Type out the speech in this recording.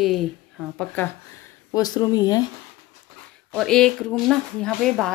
हाँ पक्का वॉशरूम ही है। और एक रूम ना यहाँ पे बाहर।